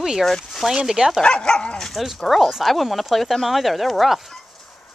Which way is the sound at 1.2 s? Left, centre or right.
Left.